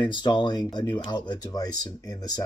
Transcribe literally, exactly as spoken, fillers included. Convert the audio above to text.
Installing a new outlet device in, in the setup.